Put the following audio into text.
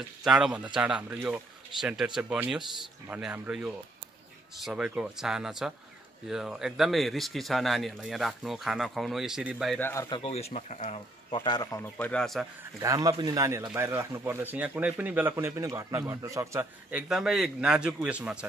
चाँडोभन्दा चाँडो हाम्रो यो सेन्टर चाहिँ बनियोस् भन्ने हाम्रो यो सबैको चाहना छ। यो एकदमै रिस्की छ नानीहरूलाई यहाँ राख्नु, खाना खुवाउनु, यसरी बाहिर अर्काको उयसमा पकाएर खुवाउनु परिरहेछ। घाममा पनि नानीहरूलाई बाहिर राख्नु पर्दछ। यहाँ कुनै पनि बेला कुनै पनि घटना घट्न सक्छ। एकदमै नाजुक उयसमा छ।